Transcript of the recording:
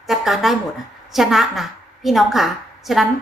จัดการได้หมดอะชนะนะพี่น้องค่ะฉะนั้น